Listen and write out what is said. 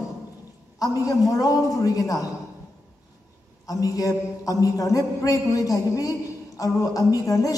Ami ke morom kuri kena, ami karne pray kuri thakibi, aru ami karne.